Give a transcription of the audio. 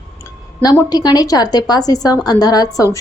नमूद ठिकाणी 4 ते 5 इसम अंधारात संशय.